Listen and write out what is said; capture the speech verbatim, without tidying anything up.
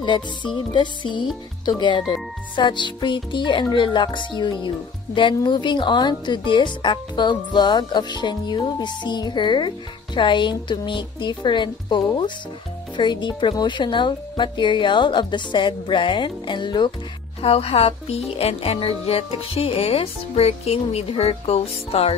Let's see the sea together. Such pretty and relaxed Yuyu. Then moving on to this actual vlog of Shenyu, we see her trying to make different poses for the promotional material of the said brand, and look how happy and energetic she is working with her co-star.